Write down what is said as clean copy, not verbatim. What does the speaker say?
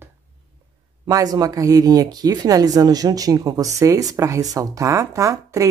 Mais uma carreirinha aqui, finalizando juntinho com vocês, pra ressaltar, tá?